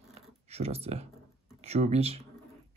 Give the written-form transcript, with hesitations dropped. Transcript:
Şurası Q1.